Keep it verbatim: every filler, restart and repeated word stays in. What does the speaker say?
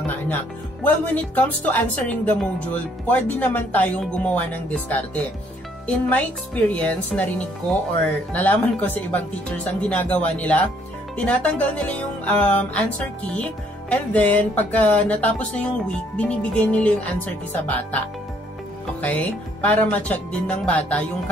Anak. Well, when it comes to answering the module, pwede naman tayong gumawa ng diskarte. In my experience, narinig ko or nalaman ko sa ibang teachers ang ginagawa nila, tinatanggal nila yung um, answer key, and then pagka natapos na yung week, binibigay nila yung answer key sa bata. Okay? Para ma-check din ng bata yung